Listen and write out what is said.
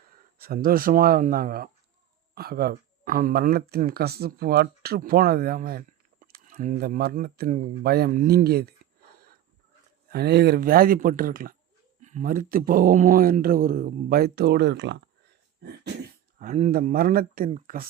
சந்தோஷமாக வந்தாங்க. ஆக அவன் மரணத்தின் கசப்பு அற்று போனது. ஆமென். அந்த மரணத்தின் பயம் நீங்கியது. அநேகர் வியாதிப்பட்டிருக்கலாம், மரித்து போவோமோ என்ற ஒரு பயத்தோடு இருக்கலாம். அந்த மரணத்தின்.